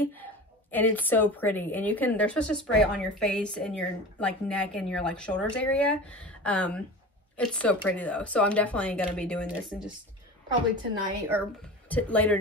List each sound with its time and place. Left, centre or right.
0.0 s a woman's voice: centre
10.5 s a woman's voice: centre
11.9 s speech: centre